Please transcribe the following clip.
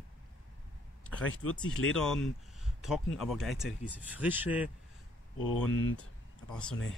Recht würzig, Ledern, trocken, aber gleichzeitig diese Frische und aber auch so eine